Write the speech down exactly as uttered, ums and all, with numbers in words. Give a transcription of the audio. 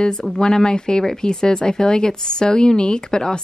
Is one of my favorite pieces. I feel like it's so unique, but also